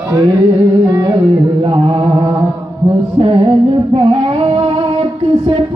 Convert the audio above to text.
इल्लल्लाह हुसैन पाक से।